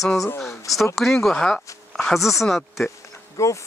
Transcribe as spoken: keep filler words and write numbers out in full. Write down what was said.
そのストックリングをは外すなって。 Go.